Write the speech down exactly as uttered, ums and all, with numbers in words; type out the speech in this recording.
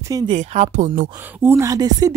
Thing dey happen o. Una dey see.